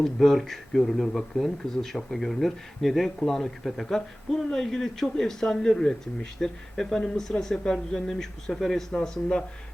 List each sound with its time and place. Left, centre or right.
0.0 s speech: centre
8.9 s speech: centre